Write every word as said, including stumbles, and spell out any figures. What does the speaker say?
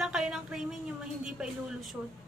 Lang kayo ng krimen yung hindi pa ilulusot.